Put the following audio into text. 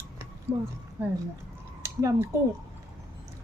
บ่ แม่นละ ยำกุ้ง